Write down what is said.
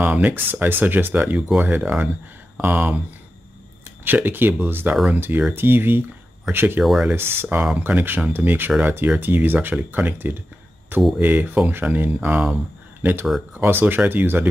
Next, I suggest that you go ahead and check the cables that run to your TV, or check your wireless connection to make sure that your TV is actually connected to a functioning network. Also, try to use a